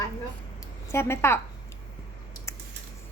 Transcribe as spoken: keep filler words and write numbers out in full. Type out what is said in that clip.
แซ่บไหมเปล่า?